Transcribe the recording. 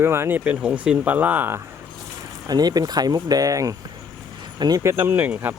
มานี่เป็นหงซินปลาล่า อันนี้เป็นไข่มุกแดง อันนี้เพชรน้ำหนึ่งครับ